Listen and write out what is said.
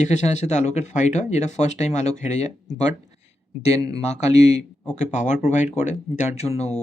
জ্যাকি চ্যানের সাথে আলোকের ফাইট হয়, যেটা ফার্স্ট টাইম আলোক হেরে যায়, বাট then মা কালী ওকে পাওয়ার প্রোভাইড করে, যার জন্য।